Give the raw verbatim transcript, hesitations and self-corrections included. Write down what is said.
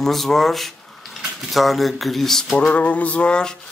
Var. Bir tane gri spor arabamız var.